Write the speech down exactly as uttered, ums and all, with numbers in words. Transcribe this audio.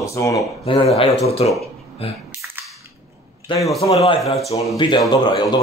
Sve ono, daj, daj, daj, ajde otvori to. E. Daj vidimo, samo live reakciju, ono, pitaj jel dobro, jel dobro.